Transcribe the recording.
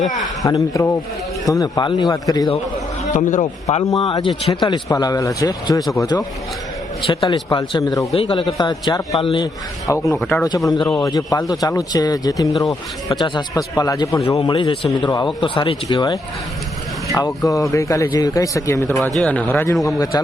અને મિત્રો, તમને પાલની વાત કરી દઉં તો મિત્રો, પાલમાં આજે 46 પાલ આવેલા છે. જોઈ શકો છો, 46 પાલ છે મિત્રો. ગઈકાલે કરતાં ચાર પાલની આવકનો ઘટાડો છે, પણ મિત્રો, હજી પાલ તો ચાલુ જ છે, જેથી મિત્રો, 50 આસપાસ પાલ આજે પણ જોવા મળી જશે. મિત્રો, આવક તો સારી જ કહેવાય. આવક ગઈકાલે જેવી કહી શકીએ મિત્રો આજે. અને હરાજીનું કામકાજ ચાલુ.